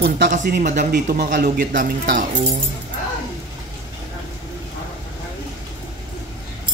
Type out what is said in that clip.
Punta kasi ni Madam dito mga kalugit, daming tao.